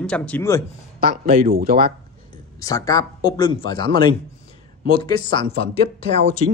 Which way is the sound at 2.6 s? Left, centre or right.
Centre.